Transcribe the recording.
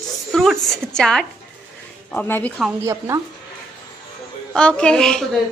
Fruits चाट, और मैं भी खाऊंगी अपना। ओके।